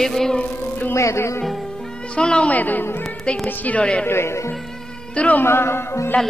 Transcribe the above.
ကိုလူမဲ့သူဆွမ်းလောင်းမဲ့သူသိပ်မရှိတော့တဲ့အတွက်သူတို့မှာလက်